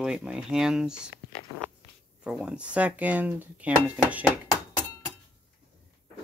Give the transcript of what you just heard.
My hands for 1 second. Camera's going to shake.